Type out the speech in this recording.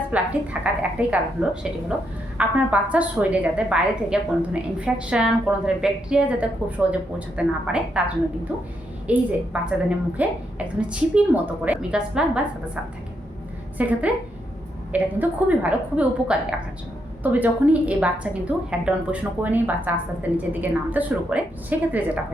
প্লাগটি থাকার একটাই কারণ হলো, সেটি হলো আপনার বাচ্চার শরীরে যাতে বাইরে থেকে কোনো ধরনের ইনফেকশন, কোনো ধরনের ব্যাকটেরিয়া যাতে খুব সহজে পৌঁছাতে না পারে, তার জন্য কিন্তু এই যে বাচ্চাদের মুখে এক ধরনের ছিপির মতো করে মিউকাস প্লাগ বা সাদা সাপ থাকে। সেক্ষেত্রে এটা কিন্তু খুবই ভালো, খুবই উপকারী আপনার জন্য। তবে যখনই এই বাচ্চা কিন্তু head down position করে নিয়ে বাচ্চা আস্তে আস্তে নিচের দিকে নামতে শুরু করে, সেক্ষেত্রে যেটা হয়